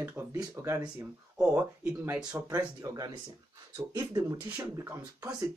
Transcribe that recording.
Of this organism, or it might suppress the organism. So if the mutation becomes positive,